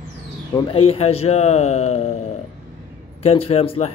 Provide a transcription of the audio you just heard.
هم اي حاجة كانت فيها مصلحة.